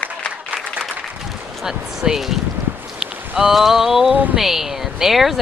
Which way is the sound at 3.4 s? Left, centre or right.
Centre.